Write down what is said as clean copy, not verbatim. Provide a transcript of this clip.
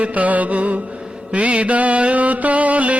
তব হৃদয় তলে।